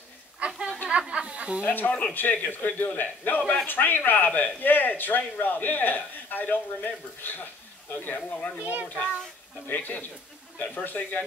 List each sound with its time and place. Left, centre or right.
0.5 s a sound: centre
1.6 s speech: left
1.9 s a child's voice: left
8.3 s a child's voice: left